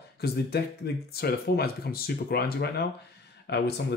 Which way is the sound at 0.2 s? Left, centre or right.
Left.